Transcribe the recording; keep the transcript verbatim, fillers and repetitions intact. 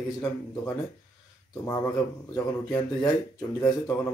গেছিলাম দোকানে। তো মা আমাকে যখন রুটি আনতে যায় চণ্ডীদাসে, তখন।